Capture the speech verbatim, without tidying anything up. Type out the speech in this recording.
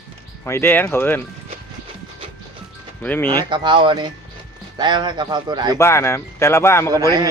หอยแดงเขาเอิ้น ไม่ได้มี กะเพราอันนี้ แต่ให้กะเพราตัวไหน อยู่บ้านนะแต่ละบ้านมันก็บ่ได้มี